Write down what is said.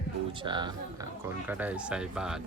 บูชาคนก็ได้ใส่บาตร